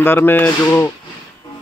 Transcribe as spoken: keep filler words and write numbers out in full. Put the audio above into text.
अंदर में जो।